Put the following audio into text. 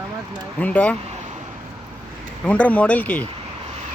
হুন্ডার model কি?